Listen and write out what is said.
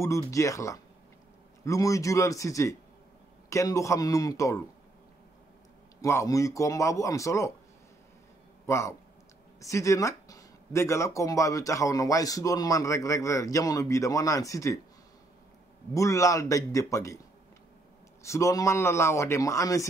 Dul jeex la. Lu muy jural Siteu kenn du xam nu mu toll. Waaw, muy combat bu am solo. Waaw, Siteu nag dégg la, combat bi taxaw na, waaye su doon man rek rek rek jamono bii dama naan Siteu bul laal daj dëppa gi. Su doon man la laa wax de, ma amee.